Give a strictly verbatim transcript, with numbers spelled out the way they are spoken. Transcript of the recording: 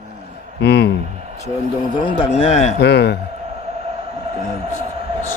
음. 전동성당에 예.